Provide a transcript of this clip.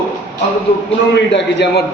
অন্তত 15 মিনিট আগে যে আমার।